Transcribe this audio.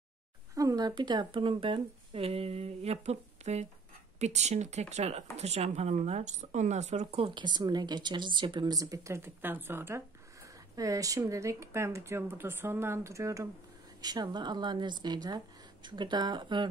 Hanımlar, bir daha bunu ben yapıp ve bitişini tekrar atacağım hanımlar. Ondan sonra kol kesimine geçeriz cebimizi bitirdikten sonra. Şimdilik ben videomu burada sonlandırıyorum. İnşallah Allah'ın izniyle. Çünkü daha